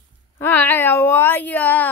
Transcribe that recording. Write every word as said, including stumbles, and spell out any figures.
Hi, how are ya?